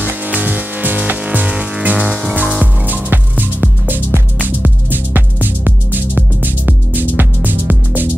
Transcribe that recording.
(no speech)